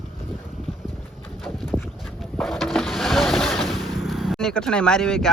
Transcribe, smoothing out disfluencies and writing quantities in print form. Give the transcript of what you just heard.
કઠણાઈ મારી હોય કે.